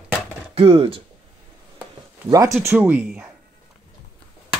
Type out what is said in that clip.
Good. Ratatouille.